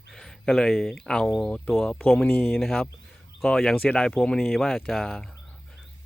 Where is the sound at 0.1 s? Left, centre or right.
Centre.